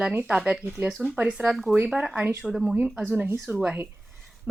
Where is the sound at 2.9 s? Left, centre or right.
Right.